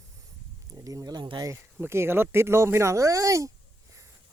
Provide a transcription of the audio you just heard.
ดินกำลังไทยเมื่อกี้ก็รถติดลมพี่น้องเอ้ย